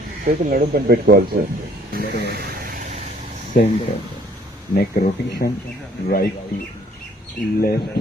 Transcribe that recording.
చేతులు నడుము పైన పెట్టుకోవాలి sir. Center, neck rotation, right, left.